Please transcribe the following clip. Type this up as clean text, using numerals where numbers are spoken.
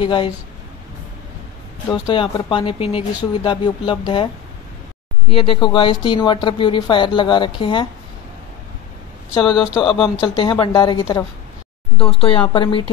Guys दोस्तों यहाँ पर पानी पीने की सुविधा भी उपलब्ध है। ये देखो guys, 3 water purifier लगा रखे हैं। चलो दोस्तों अब हम चलते हैं भंडारे की तरफ। दोस्तों यहाँ पर मीठे।